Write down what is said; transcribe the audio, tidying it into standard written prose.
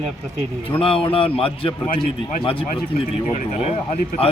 ಚುನಾವಣಾ ಮಾಜಿ ಪ್ರತಿನಿಧಿ ಒಬ್ಬರು. ಹಾಲಿ.